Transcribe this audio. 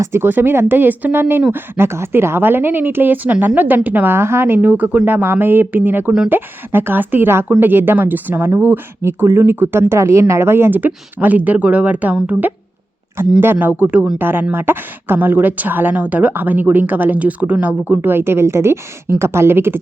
ఆస్తి కోసం ఇదంతా చేస్తున్నాను నేను, నాకు ఆస్తి రావాలనే నేను ఇట్లా చేస్తున్నాను, నన్ను వద్దంటున్నావా? ఆహా, నేను ఊకకుండా మామయ్య చెప్పింది తినకుండా ఉంటే నాకు ఆస్తి రాకుండా చేద్దామని చూస్తున్నావా నువ్వు? నీ కుళ్ళు నీ కుతంత్రాలు ఏం నడవయ్యా అని చెప్పి వాళ్ళిద్దరు గొడవ పడుతూ ఉంటుంటే అందరు నవ్వుకుంటూ ఉంటారనమాట. కమల్ కూడా చాలా నవ్వుతాడు. అవని కూడా ఇంకా వాళ్ళని చూసుకుంటూ నవ్వుకుంటూ అయితే వెళ్తుంది. ఇంకా పల్లవికి.